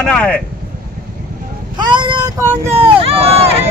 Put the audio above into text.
है। हाय रे कांग्रेस।